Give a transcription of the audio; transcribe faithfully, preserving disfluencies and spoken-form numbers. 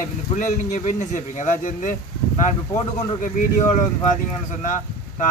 இந்த பிள்ளைகள் நீங்கள் இப்போ என்ன செய்வீங்க? அதாச்சும் வந்து நான் இப்போ போட்டுக்கொண்டிருக்க வீடியோவில் வந்து பார்த்தீங்கன்னு சொன்னால்.